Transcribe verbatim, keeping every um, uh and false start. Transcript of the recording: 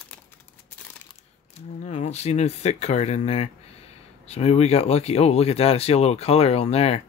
I don't know. I don't see no thick card in there. So maybe we got lucky. Oh, look at that. I see a little color on there.